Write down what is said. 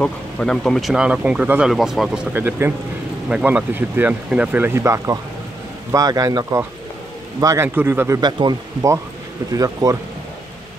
Vagy nem tudom, mit csinálnak konkrétan, az előbb aszfaltoztak egyébként, meg vannak is itt ilyen mindenféle hibák a vágánynak a vágány körülvevő betonba, úgyhogy akkor.